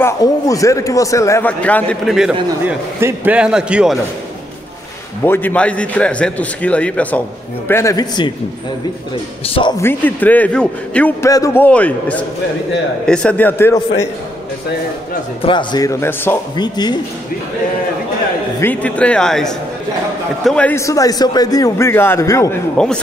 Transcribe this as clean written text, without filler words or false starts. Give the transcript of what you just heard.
Um umbuzeiro que você leva carne de primeira. Tem perna aqui, olha. Boi de mais de 300 quilos aí, pessoal. Perna é 25. É 23. Só 23, viu? E o pé do boi? Esse é 20 reais. Esse é dianteiro ou frente? Esse é traseiro. Traseiro, né? Só 20 reais. 23 reais. Então é isso daí, seu Pedrinho. Obrigado, viu? Vamos.